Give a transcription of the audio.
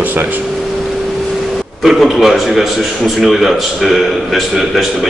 Dorsais. Para controlar as diversas funcionalidades desta.